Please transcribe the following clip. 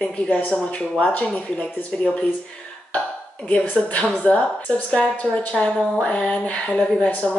Thank you guys so much for watching. If you like this video, please give us a thumbs up, subscribe to our channel, and I love you guys so much.